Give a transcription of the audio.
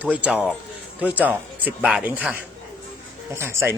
ถ้วยจอก ถ้วยจอก 10 บาทเองค่ะ นะคะใส่